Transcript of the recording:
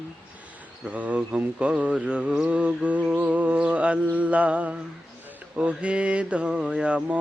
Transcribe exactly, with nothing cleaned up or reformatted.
রহম করো গো আল্লাহ, ওহে দয়াময়।